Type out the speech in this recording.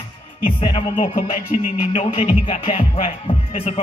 He said I'm a local legend and he know that he got that right. It's about